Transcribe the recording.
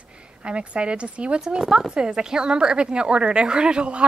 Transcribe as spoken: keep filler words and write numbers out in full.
I'm excited to see what's in these boxes. I can't remember everything I ordered. I ordered a lot.